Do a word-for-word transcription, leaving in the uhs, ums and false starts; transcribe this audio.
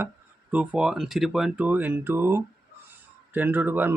two point three point two into ten to power.